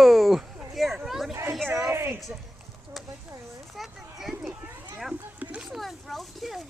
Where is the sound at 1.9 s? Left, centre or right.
Right.